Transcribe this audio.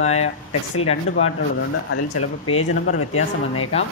ടെക്സ്റ്റിൽ രണ്ട് പാർട്ടുള്ളതുകൊണ്ട് അതിൽ ചിലപ്പോൾ പേജ് നമ്പർ വ്യത്യാസം വന്നേക്കാം.